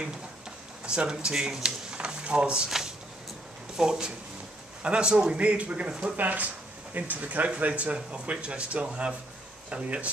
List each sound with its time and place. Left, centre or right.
0.8 s speech: centre
3.7 s speech: centre